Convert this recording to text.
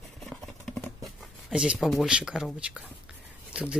А здесь побольше коробочка. Тут.